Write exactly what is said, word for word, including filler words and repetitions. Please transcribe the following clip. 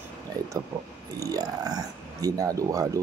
Ito po. Yan. Hinalo-halo.